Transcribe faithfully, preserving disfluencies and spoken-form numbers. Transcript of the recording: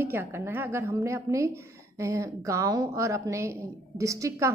क्या करना है, अगर हमने अपने गांव और अपने डिस्ट्रिक्ट का।